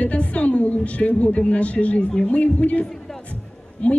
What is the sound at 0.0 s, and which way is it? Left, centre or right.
A woman's voice, left.